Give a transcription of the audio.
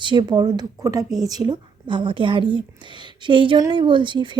বড় দুঃখটা পেয়েছিল বাবাকে হারিয়ে। সেই জন্যই বলছি।